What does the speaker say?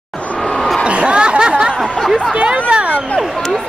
You scared them. You